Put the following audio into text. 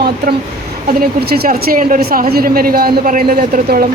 മാത്രം അതിനെക്കുറിച്ച് ചർച്ച ചെയ്യേണ്ട ഒരു സാഹചര്യം വരിക എന്ന് പറയുന്നത് എത്രത്തോളം.